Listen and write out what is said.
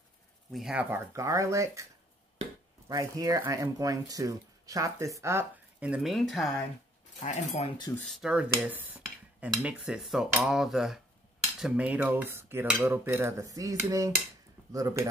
We have our garlic right here. I am going to chop this up. In the meantime, I am going to stir this and mix it so all the tomatoes get a little bit of the seasoning, a little bit of